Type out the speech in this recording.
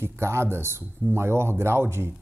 Qualificadas, com maior grau de